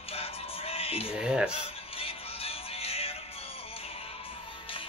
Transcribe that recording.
Yes.